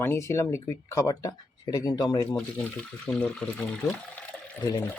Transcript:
বানিয়েছিলাম লিকুইড খাবারটা, সেটা কিন্তু আমরা এর মধ্যে কিন্তু খুব সুন্দর করে কিন্তু ঢেলে নিচ্ছি।